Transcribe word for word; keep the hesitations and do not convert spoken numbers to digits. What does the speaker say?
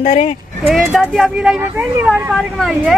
अंदर है। ये दादी आपकी लाइफ में पहली बार पार्क में आई है।